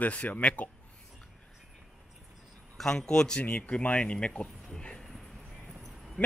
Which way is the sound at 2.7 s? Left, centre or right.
Centre.